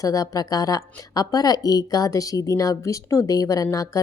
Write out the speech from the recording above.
ಪ್ರಕಾರ ಅಪರ ಏಕಾದಶಿ ದಿನ ವಿಷ್ಣು ದೇವರನ್ನ.